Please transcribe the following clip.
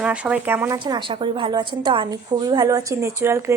আপনারা সবাই কেমন আছেন? আশা করি ভালো আছেন। তো আমি খুবই ভালো আছি। ন্যাচারাল।